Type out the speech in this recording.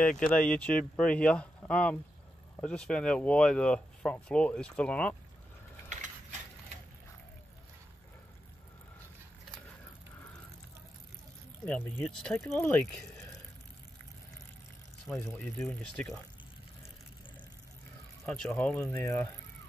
Yeah, g'day YouTube, Bree here. I just found out why the front floor is filling up. Now my ute's taking a leak. It's amazing what you do when you stick a punch a hole in the